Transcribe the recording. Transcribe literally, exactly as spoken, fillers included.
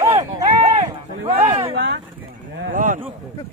Lon.